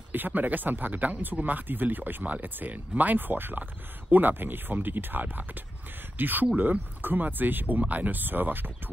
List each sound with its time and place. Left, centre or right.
0.1 s speech: right